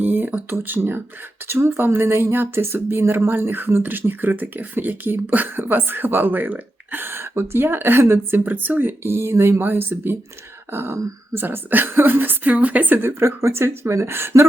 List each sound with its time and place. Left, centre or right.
0.0 s speech: right